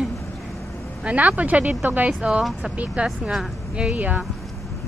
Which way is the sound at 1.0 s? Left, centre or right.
Right.